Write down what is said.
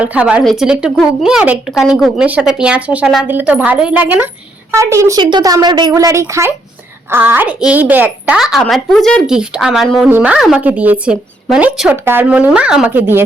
খাবার হয়েছিল একটু ঘুগনি, আর একটুখানি ঘুগনির সাথে পেঁয়াজ শসা না দিলে তো ভালোই লাগে না। আর ডিম সিদ্ধ তো আমরা রেগুলারই খাই। আর এই ব্যাগটা আমার পুজোর গিফট, আমার মণিমা আমাকে দিয়েছে, মানে ছোটকার মণিমা আমাকে দিয়েছে।